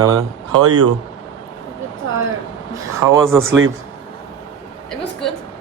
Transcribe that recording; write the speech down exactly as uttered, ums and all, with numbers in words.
How are you? A bit tired. How was the sleep? It was good.